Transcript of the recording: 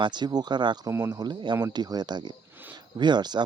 মাছি পোকার আক্রমণ হলে এমনটি হয়ে থাকে। ভিউয়ার্স।